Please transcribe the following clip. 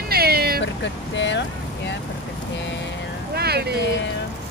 Bergedel ya, bergedel. Lali.